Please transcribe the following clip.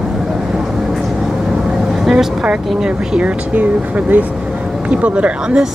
There's parking over here too for these people that are on this